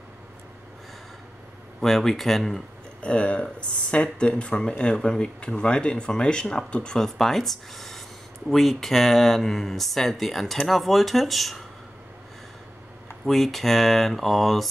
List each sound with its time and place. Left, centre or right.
1.8 s speech: centre
3.0 s speech: centre
13.2 s speech: centre